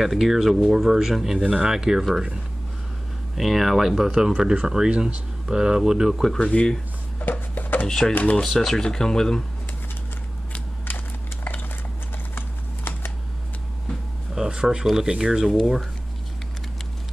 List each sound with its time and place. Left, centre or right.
0.0 s speech: centre
6.2 s speech: centre
7.2 s a sound: left
7.8 s speech: centre
8.1 s speech: left
8.4 s speech: centre
12.4 s typing: left
14.3 s speech: centre